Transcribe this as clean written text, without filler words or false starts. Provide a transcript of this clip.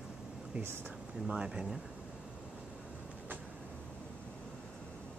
At least in my opinion.